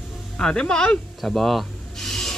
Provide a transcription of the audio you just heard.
Ah, tembak tu. Sabar.